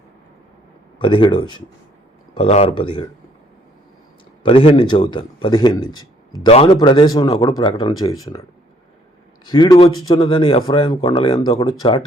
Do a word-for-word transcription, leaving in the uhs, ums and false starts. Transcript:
పదిహేడు వచనం, పదహారు పదిహేడు, పదిహేను నుంచి చదువుతాను. పదిహేను నుంచి. దాను ప్రదేశమున ఒకడు ప్రకటన చేయుచున్నాడు, కీడు వచ్చుచున్నదని ఎఫ్రాయిం కొండల యందు ఒకడు చాటి.